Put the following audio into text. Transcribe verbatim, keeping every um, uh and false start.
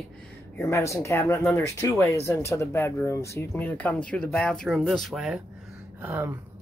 Your medicine cabinet, and then there's two ways into the bedroom. So you can either come through the bathroom this way, um,